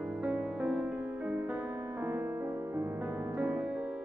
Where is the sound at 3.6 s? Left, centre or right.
Centre.